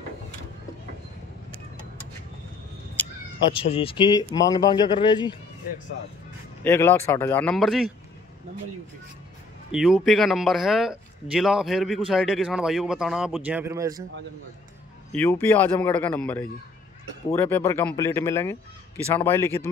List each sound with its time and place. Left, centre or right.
3.0 s cat: centre
3.5 s speech: left
6.6 s speech: centre
9.7 s speech: centre
15.1 s speech: centre